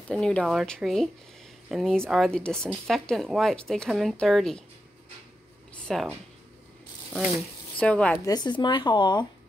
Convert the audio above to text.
The new Dollar Tree. And these are the disinfectant wipes. They come in 30. So I'm so glad. This is my haul.